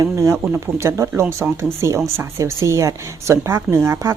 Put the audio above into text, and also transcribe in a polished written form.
เหนืออุณหภูมิจะลดลง 2-4 องศาเซลเซียส ส่วนภาคเหนือภาค